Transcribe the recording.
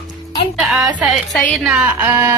And Saya nak.